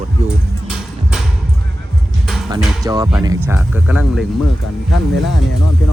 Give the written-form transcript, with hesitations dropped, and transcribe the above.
ดอยู่นะครับ แผนกจอแผนกฉากก็กำลังเร่งมือกันทันเวลาแน่นอนพี่น้อง